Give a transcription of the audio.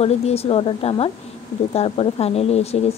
করে দিয়েছিল অর্ডারটা আমার, কিন্তু তারপরে ফাইনালি এসে গেছে।